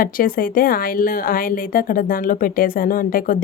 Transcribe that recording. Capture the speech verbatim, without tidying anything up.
Cut చేసి అయితే oil oil అయితే అక్కడ దానిలో పెట్టేశాను. అంటే కొద్ది.